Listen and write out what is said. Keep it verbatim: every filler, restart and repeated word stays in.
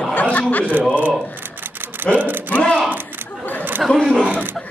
안 하시고 계세요. 예? 누나! 성지 누나!